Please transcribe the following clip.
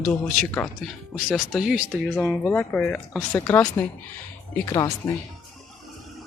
Довго чекати. Ось я стою і стою, з вами балакаю, а все красний і красний.